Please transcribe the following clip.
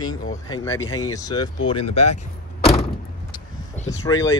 Or maybe hanging a surfboard in the back. The 3 litre.